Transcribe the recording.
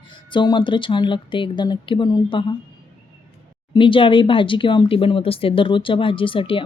चव मात्र छान लागते, एकदा नक्की बनवून पहा. मी ज्यावेळी भाजी किंवा आमटी बनवत असते, दररोजच्या भाजीसाठी.